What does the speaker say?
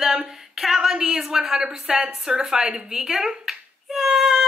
Them. Kat Von D is 100% certified vegan.